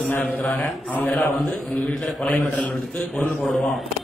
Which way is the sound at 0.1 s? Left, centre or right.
Left.